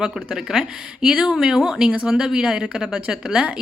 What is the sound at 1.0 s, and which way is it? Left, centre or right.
Speech, centre.